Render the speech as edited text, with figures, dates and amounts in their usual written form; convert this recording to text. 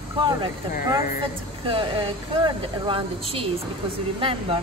Correct, perfect curd around the cheese, because you remember.